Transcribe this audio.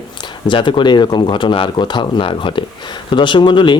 যাতে করে এরকম ঘটনা আর কোথাও না ঘটে। তো দর্শক মণ্ডলী,